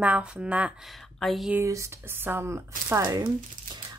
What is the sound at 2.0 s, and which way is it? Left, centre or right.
Speech, right.